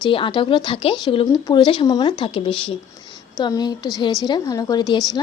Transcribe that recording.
যে আটাগুলো থাকে সেগুলো কিন্তু পুড়ে যাওয়ার সম্ভাবনা থাকে বেশি। তো আমি একটু ঝেড়ে ঝেড়ে ভালো করে দিয়েছিলাম।